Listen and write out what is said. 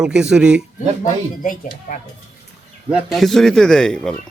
খিচুড়ি, খিচুড়িতে দেয় ভালো।